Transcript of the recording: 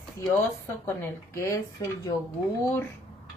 Delicioso con el queso, el yogur.